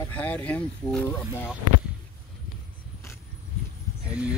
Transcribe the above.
I've had him for about 10 years.